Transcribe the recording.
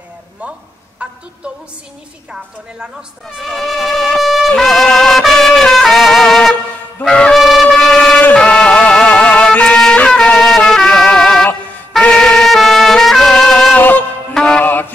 Palermo ha tutto un significato nella nostra storia. Dove la vittoria.